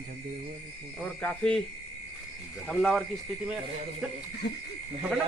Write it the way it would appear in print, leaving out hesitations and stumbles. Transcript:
और काफी हमलावर की स्थिति में।